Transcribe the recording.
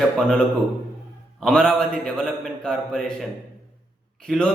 పనులకు Amaravati development corporation.